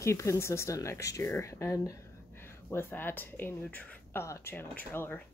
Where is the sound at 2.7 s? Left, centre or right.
Left.